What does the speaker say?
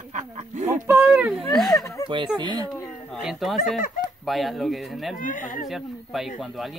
Compadre. Pues sí. Entonces, vaya, lo que dice Nelson, eso es cierto. Vaya, y cuando alguien